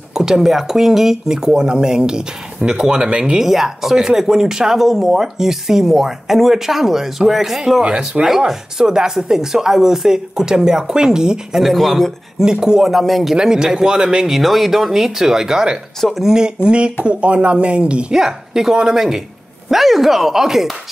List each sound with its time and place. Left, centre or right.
0.1 s speech: centre
3.3 s speech: centre
7.8 s speech: centre
11.6 s speech: centre
12.4 s speech: centre
12.9 s speech: centre
13.4 s speech: centre
14.3 s speech: centre
16.6 s speech: right
18.1 s speech: centre